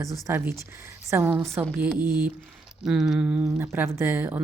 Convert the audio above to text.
Zostawić samą sobie i naprawdę ona.